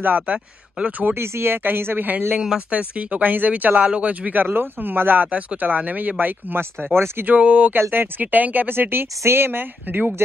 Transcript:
मजा आता है, मतलब छोटी सी है, कहीं से भी हैंडलिंग मस्त है इसकी, तो कहीं से भी चला लो, कुछ भी कर लो, तो मजा आता है इसको चलाने में। ये बाइक मस्त है। और इसकी जो कहते हैं इसकी tank capacity same है ड्यूक।